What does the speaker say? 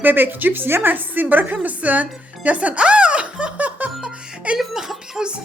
Bebek cips yemezsin, bırakır mısın? Ya sen aa! Elif ne yapıyorsun?